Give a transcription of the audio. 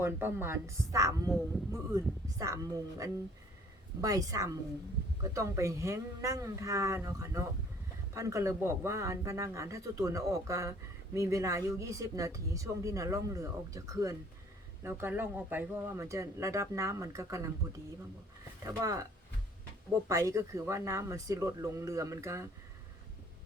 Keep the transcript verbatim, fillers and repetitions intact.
อนประมาณสามโมงมื้ออื่นสามโมงอัน บ่ายสามโมงก็ต้องไปแห้งนั่งทาเนาะค่ะเนาะ พันก็เลยบอกว่าอันพนักงานถ้าสุตัวน่ะออกก็มีเวลาอยู่ยี่สิบนาทีช่วงที่น่ะล่องเรือออกจากเขื่อน แล้วก็ล่องออกไปเพราะว่ามันจะระดับน้ำมันก็กำลังพอดีพันบอกถ้าว่า บ่ไปก็คือว่าน้ำมันสิลดลงเรือมันก็